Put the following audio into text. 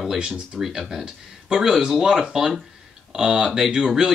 Revelations 3 event. But really, it was a lot of fun. They do a really